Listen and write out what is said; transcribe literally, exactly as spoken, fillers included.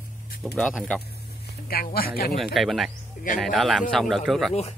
Lúc đó thành công. Căng quá. À, giống như cây bên này, cây này đã làm xong đợt trước rồi.